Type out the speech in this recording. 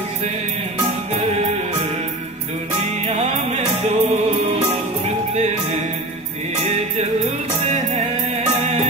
से मगर दुनिया में दोस्त मिलते हैं, ये जलते हैं।